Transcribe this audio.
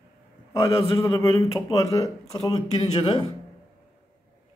Halihazırda da böyle bir toplu halde katalog gelince de.